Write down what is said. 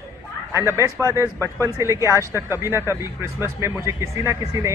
And the best part is, बचपन से लेके आज तक कभी ना कभी क्रिसमस में मुझे किसी ना किसी ने।